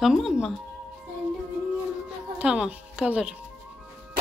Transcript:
Tamam mı? Sen de benim yanımda kal. Tamam, kalırım.